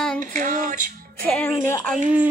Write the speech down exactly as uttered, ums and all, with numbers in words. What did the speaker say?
Two, ten,